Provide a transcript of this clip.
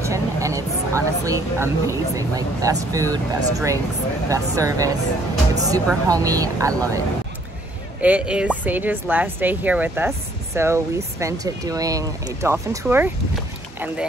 And it's honestly amazing. Like, best food, best drinks, best service. It's super homey. I love it. It is Sage's last day here with us, so we spent it doing a dolphin tour and then